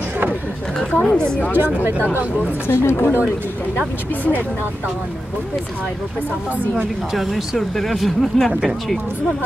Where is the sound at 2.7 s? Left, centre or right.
Left.